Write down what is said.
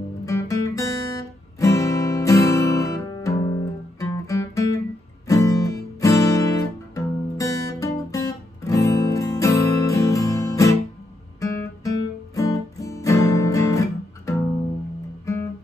(no speech)